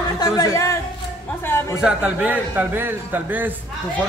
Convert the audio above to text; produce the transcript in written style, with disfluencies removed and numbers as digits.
Entonces, o sea, tal vez tu forma.